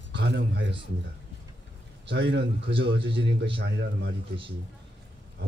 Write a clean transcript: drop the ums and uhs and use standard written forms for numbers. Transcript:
가능하였습니다. 자유는 그저 어져지는 것이 아니라는 말이 있듯이.